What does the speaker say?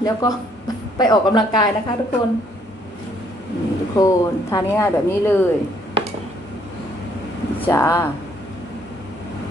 แล้วก็ ไปออกกำลังกายนะคะทุกคน ทุกคนทานง่ายๆแบบนี้เลย จ้า